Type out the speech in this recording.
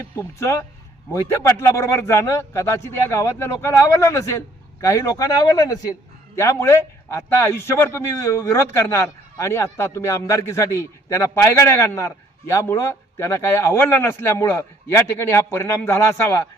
तुमचं मोहिते पाटलाबरोबर जाणं कदाचित या गावातल्या लोकांना आवडलं नसेल, काही लोकांना आवडलं नसेल, त्यामुळे आता आयुष्यभर तुम्ही विरोध करणार आणि आता तुम्ही आमदारकीसाठी त्यांना पायगाड्या घालणार, यामुळं त्यांना काही आवडलं नसल्यामुळं या ठिकाणी हा परिणाम झाला असावा.